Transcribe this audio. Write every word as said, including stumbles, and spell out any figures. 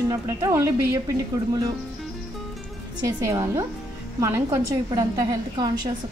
చిన్నప్పుడైతే ఓన్లీ బియ్యపిండి కుడుములు చేసేవాళ్ళు. మనం కొంచెం ఇప్పుడు అంత హెల్త్ కాన్షియస్.